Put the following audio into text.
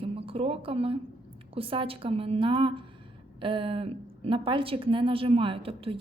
Кроками, кусачками на пальчик не нажимаю. Тобто